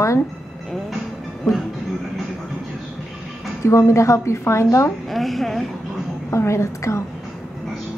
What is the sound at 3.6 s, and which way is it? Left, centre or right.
A woman's voice, left.